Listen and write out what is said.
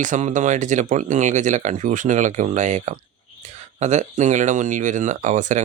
സംബന്ധമായിട്ട് ചിലപ്പോൾ നിങ്ങൾക്ക് ചില കൺഫ്യൂഷനുകളൊക്കെ ഉണ്ടായേക്കാം. അത് നിങ്ങളുടെ മുന്നിൽ വരുന്ന അവസരങ്ങൾ.